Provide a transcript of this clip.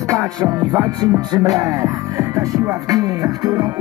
Rozpaczą i walczy niczym lew. Ta siła w nim, którą